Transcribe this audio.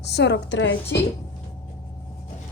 43.